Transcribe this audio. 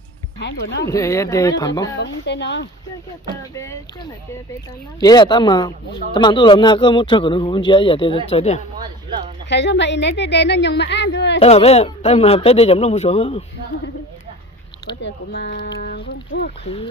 Để phản bóng. Vậy là ta mà tôi làm nào có một chỗ của nó cũng chỉ vậy thì chơi đi. Khai ra mà in đấy để nó nhung mà ăn thôi. Ta mà bé để chấm luôn một số. Có thể cũng mà không có khí.